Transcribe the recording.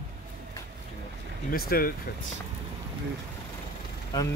Mr. Fritz. And.